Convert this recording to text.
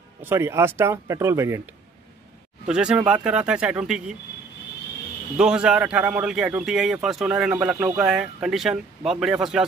Sorry Asta petrol variant. तो जैसे मैं बात कर रहा था इस i20 की, 2018 मॉडल की i20 है, ये फर्स्ट ओनर है, नंबर लखनऊ का है, कंडीशन बहुत बढ़िया, फर्स्ट क्लास।